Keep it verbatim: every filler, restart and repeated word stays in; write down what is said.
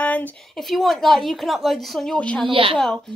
And if you want, like, you can upload this on your channel yeah. as well.